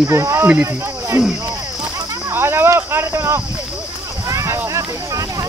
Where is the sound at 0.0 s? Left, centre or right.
Right.